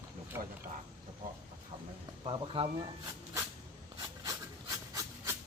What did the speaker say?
หลวงพ่อจะฝากเฉพาะประคำไว้ ฝากประคำว่า